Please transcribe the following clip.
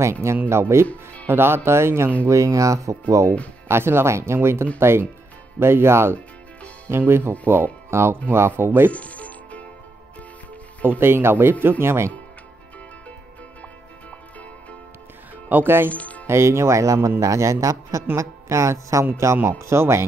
Bạn, nhân đầu bếp, sau đó tới nhân viên phục vụ, xin lỗi bạn, nhân viên tính tiền, BG, nhân viên phục vụ và phụ bếp. Ưu tiên đầu bếp trước nha bạn. Ok, thì như vậy là mình đã giải đáp thắc mắc xong cho một số bạn.